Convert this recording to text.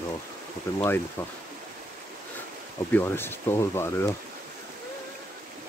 No, I've been lying for, I'll be honest, it's probably about an hour.